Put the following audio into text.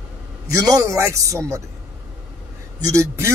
You no like somebody. You dey build.